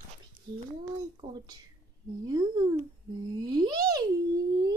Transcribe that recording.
Really good. You.